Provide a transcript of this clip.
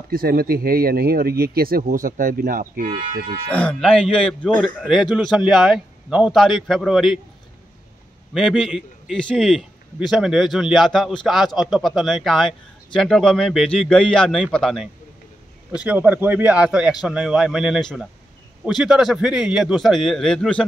आपकी सहमति है या नहीं और ये कैसे हो सकता है बिना आपके प्रेजेंस? नहीं, ये जो रेजोल्यूशन लिया है 9 तारीख फरवरी में भी इसी विषय में रेजोल्यूशन लिया था, उसका आज अता पता नहीं कहाँ है, सेंट्रल गवर्नमेंट भेजी गई या नहीं पता नहीं, उसके ऊपर कोई भी आज तक एक्शन नहीं हुआ है, मैंने नहीं सुना। उसी तरह से फिर ये दूसरा रेजोल्यूशन।